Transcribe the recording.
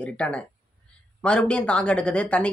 Return. மறுபடியும் தாகம் எடுக்குது. தண்ணி.